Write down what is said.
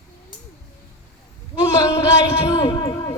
હું મંગળ છું.